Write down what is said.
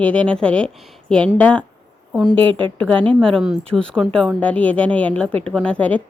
ఏదైనా సరే ఎండ ఉండేటట్టుగానే మనం చూసుకుంటూ ఉండాలి. ఏదైనా ఎండలో పెట్టుకున్నా సరే.